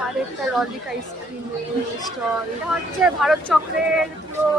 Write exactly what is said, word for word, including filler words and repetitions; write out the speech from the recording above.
আর একটা রলিক আইসক্রিমের স্টল। এটা হচ্ছে ভারত চক্রের পুরো।